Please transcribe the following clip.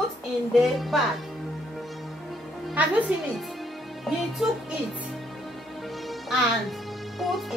In the bag. Have you seen it? He took it and put.